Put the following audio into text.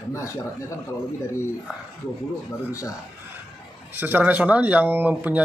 Karena syaratnya kan kalau lebih dari 20 baru bisa. Secara nasional yang mempunyai